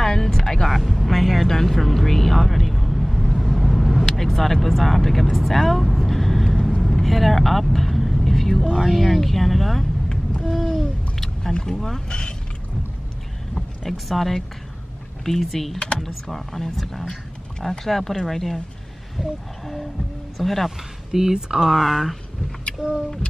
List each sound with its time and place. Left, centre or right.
0.0 s music: centre
0.7 s vehicle: centre
1.5 s vehicle: centre
4.6 s speech: centre
5.5 s vehicle: centre
8.8 s speech: centre
10.4 s owl: centre
11.6 s speech: centre
12.1 s speech: left
13.6 s speech: centre
15.5 s speech: centre
21.1 s speech: centre
21.6 s speech: centre